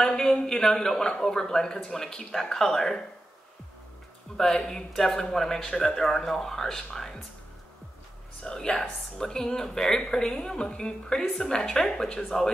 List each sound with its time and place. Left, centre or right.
0.0 s speech: centre
4.4 s speech: centre
8.4 s speech: centre